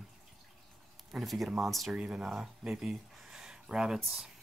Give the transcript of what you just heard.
And if you get a monster, even maybe rabbits.